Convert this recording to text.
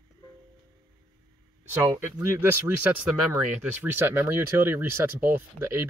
So this resets the memory. This reset memory utility resets both the AB